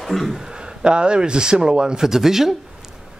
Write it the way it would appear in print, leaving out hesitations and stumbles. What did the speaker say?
There is a similar one for division.